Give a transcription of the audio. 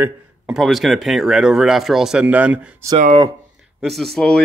I'm probably just gonna paint red over it after all said and done. So this is slowly